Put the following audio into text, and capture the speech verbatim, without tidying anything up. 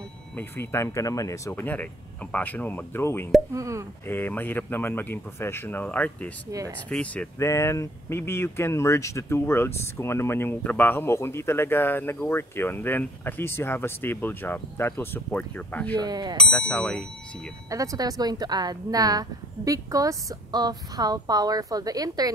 May free time ka naman eh. So, kunyari, ang passion mo mag-drawing, Mm-mm. eh, mahirap naman maging professional artist. Yes. Let's face it. Then, maybe you can merge the two worlds kung ano man yung trabaho mo. Kung di talaga nag-work yon, then at least you have a stable job that will support your passion. Yes. That's how I see it. And that's what I was going to add na because of how powerful the internet